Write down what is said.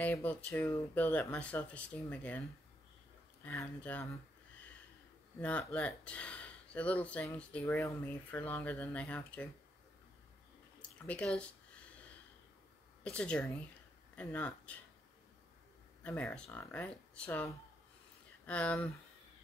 Able to build up my self-esteem again and not let the little things derail me for longer than they have to, because it's a journey and not a marathon, right? So,